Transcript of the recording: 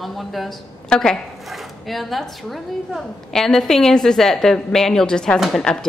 One does. Okay. And that's really the... And the thing is that the manual just hasn't been updated.